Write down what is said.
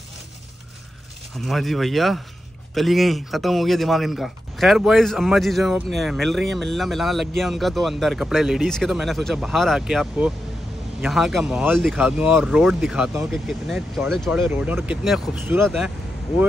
अम्मा जी भैया चली गई, ख़त्म हो गया दिमाग इनका। खैर बॉयज़, अम्मा जी जो है वो अपने मिल रही हैं, मिलना मिलाना लग गया उनका। तो अंदर कपड़े लेडीज़ के, तो मैंने सोचा बाहर आके आपको यहाँ का माहौल दिखा दूँ और रोड दिखाता हूँ कि कितने चौड़े चौड़े रोड हैं और कितने खूबसूरत हैं। वो।